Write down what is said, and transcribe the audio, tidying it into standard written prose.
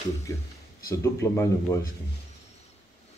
Turke sa duplo manjom vojskom.